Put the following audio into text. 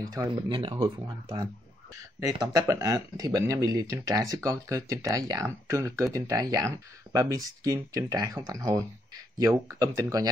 Thôi bệnh nhân đã hồi phục hoàn toàn. Đây tóm tắt bệnh án thì bệnh nhân bị liệt chân trái, sức co cơ chân trái giảm, trương lực cơ chân trái giảm, Babinski chân trái không phản hồi, dấu âm tính có giá.